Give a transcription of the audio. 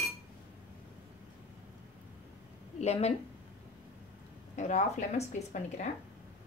Lemon ஒரு half lemon squeeze பண்ணிக்கிறேன்.